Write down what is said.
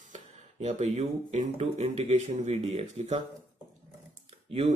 यहाँ पे u into integration v dx लिखा, u।